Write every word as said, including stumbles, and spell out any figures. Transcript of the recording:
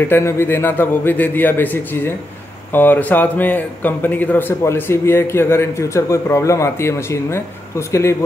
Return में भी देना था वो भी दे दिया, बेसिक चीज़ें। और साथ में कंपनी की तरफ से पॉलिसी भी है कि अगर इन फ्यूचर कोई प्रॉब्लम आती है मशीन में तो उसके लिए।